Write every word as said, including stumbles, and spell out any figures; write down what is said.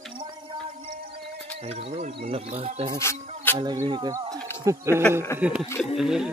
मतलब अलग।